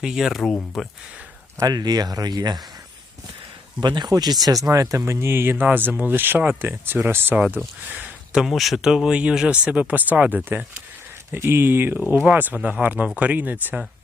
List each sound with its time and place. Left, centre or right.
0.0 s speech: centre
1.5 s speech: right
3.8 s speech: right
4.1 s speech: right
7.3 s speech: centre
7.9 s a sound: centre
8.4 s speech: centre; by 10.6 s right
11.3 s speech: right
12.6 s speech: centre